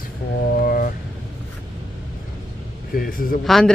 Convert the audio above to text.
For okay, this is